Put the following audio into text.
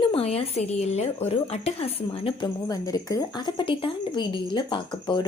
மாயா சீரியலில் ஒரு அட்டகாசமான ப்ரொமோ வந்திருக்கு. அதை பற்றி தான் இந்த வீடியோவில் பார்க்க போகிறோம்.